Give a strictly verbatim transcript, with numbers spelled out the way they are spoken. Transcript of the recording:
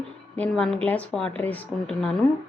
నేను one glass water వేసుకుంటున్నాను.